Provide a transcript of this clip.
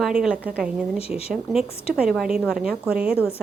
പരിപാടികളൊക്കെ കഴിഞ്ഞതിന് ശേഷം നെക്സ്റ്റ് പരിപാടി എന്ന് പറഞ്ഞാൽ കുറേ ദിവസം.